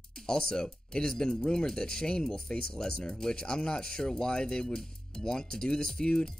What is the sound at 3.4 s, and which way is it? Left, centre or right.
Speech, left.